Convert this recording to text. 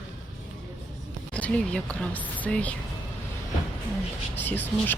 Слів якраз цей всі смужки.